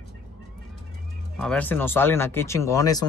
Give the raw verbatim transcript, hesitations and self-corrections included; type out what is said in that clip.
A ver si nos salen aquí chingones.